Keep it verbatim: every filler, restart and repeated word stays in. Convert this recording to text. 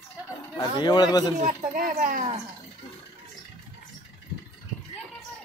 अरे एवढंच बसेल ते. वाटतं काय बा.